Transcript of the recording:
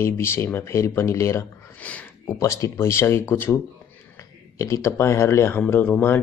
विषयमा फेरि पनि लिएर उपस्थित भइसकेको छु। यदि तपाईहरूले हाम्रो रोमान्टिक।